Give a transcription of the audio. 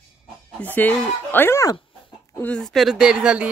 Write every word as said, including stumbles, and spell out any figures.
Gente, olha lá o desespero deles ali.